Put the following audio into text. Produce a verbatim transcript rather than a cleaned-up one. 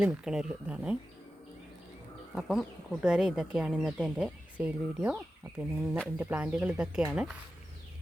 നിൽക്കണ ഒരു ഇതാണ്. അപ്പം കൂട്ടുകാരെ, ഇതൊക്കെയാണ് ഇന്നത്തെ എന്റെ സെയിൽ വീഡിയോ. അപ്പോൾ ഇന്ന് എന്റെ പ്ലാന്റുകൾ ഇതൊക്കെയാണ്.